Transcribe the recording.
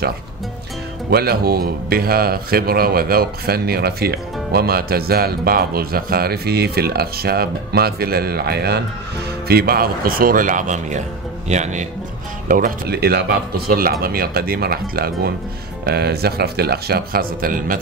وله بها خبرة وذوق فني رفيع، وما تزال بعض زخارفه في الأخشاب ماثلة للعيان في بعض قصور الأعظمية. يعني لو رحت إلى بعض قصور الأعظمية القديمة راح تلاقون زخرفة الأخشاب خاصة.